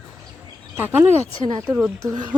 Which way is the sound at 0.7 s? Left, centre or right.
Right.